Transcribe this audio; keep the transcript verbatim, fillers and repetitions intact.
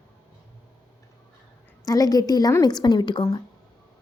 நல்லா கெட்டி இல்லாமல் மிக்ஸ் பண்ணி விட்டுக்கோங்க.